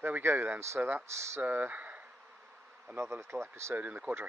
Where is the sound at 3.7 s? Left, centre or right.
Right.